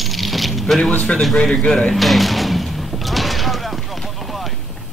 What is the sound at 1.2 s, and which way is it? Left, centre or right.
Speech, centre.